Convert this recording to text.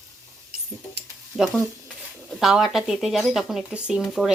যখন তাওয়াটা তেতে যাবে তখন একটু সিম করে।